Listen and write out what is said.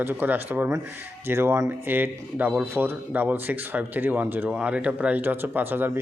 যোগাযোগ করে আসতে পারবেন 01844665310। আর এটা প্রাইসটা হচ্ছে 5020।